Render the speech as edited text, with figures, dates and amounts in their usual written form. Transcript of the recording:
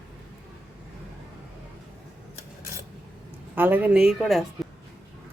అలాగే నెయ్యి కూడా వేస్తున్నాను.